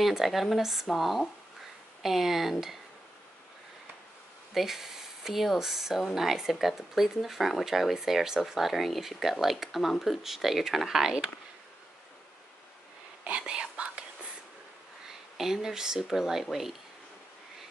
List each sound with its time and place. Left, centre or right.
0.0 s speech: centre
4.6 s speech: centre
13.4 s whispering: right
15.0 s speech: centre